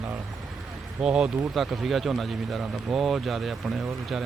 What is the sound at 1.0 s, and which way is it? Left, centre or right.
Speech, centre.